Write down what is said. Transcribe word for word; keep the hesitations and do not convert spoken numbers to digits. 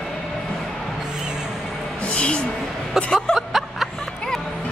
She's.